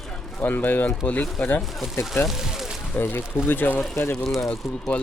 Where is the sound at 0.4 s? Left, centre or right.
Left.